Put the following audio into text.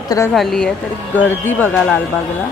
झाली आहे, तरी गर्दी बघा लालबागला.